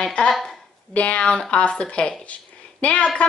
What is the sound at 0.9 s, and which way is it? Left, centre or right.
A woman's voice, left.